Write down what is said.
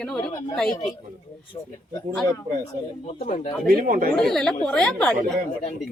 ഒരു തൈക്ക്. കൂടുതലല്ല, കുറയാൻ പാടില്ല.